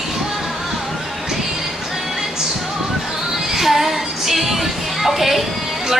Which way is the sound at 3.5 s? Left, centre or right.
Centre.